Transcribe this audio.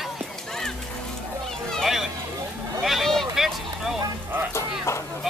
Bailey, Bailey, if you catch it, throw it. All right.